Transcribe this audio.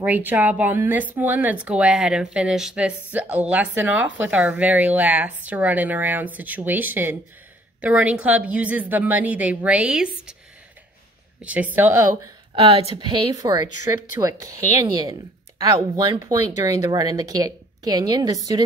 Great job on this one. Let's go ahead and finish this lesson off with our very last running around situation. The running club uses the money they raised, which they still owe, to pay for a trip to a canyon. At one point during the run in the canyon, the students